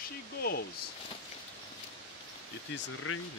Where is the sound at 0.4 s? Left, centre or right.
Left.